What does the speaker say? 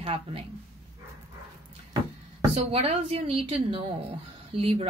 Happening. So what else you need to know, Libra?